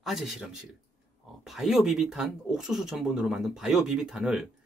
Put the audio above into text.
아재 실험실. 바이오 비비탄, 옥수수 전분으로 만든 바이오 비비탄을